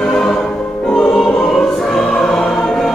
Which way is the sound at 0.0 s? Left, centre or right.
Centre.